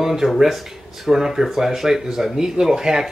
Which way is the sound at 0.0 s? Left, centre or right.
Centre.